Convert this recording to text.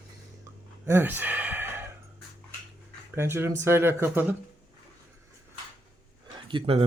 Evet. Penceremiz hala kapalı. Gitmeden.